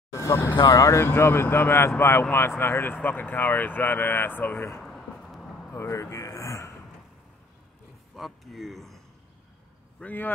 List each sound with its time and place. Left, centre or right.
0.3 s speech: left
0.7 s speech: left
1.0 s speech: left
3.0 s speech: left
4.8 s vehicle: centre
5.7 s speech: left
8.2 s speech: centre
10.0 s speech: left